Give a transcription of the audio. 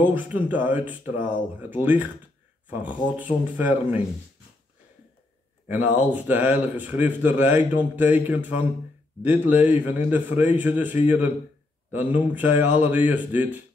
Troostend uitstraal, het licht van Gods ontferming. En als de Heilige Schrift de rijkdom tekent van dit leven in de vrezen des Heeren, dan noemt zij allereerst dit.